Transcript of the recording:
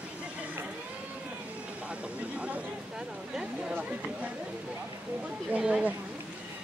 有有有。